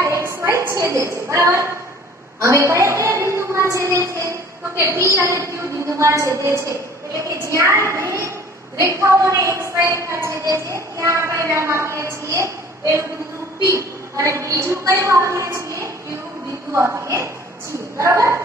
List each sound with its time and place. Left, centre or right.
0.0 s a woman's voice: right
13.7 s a woman's voice: right